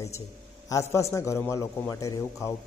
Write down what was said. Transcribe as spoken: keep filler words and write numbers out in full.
છે. આસપાસના ઘરોમાં લોકો માટે રહેવું, ખાવું.